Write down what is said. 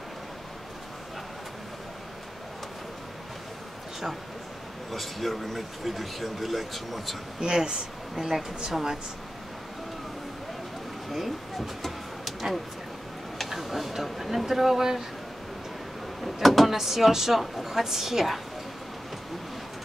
So. Last year we made video here and they liked so much. Huh? Yes, they liked it so much. Okay, and I'm going to open a drawer, and I want to see also what's here.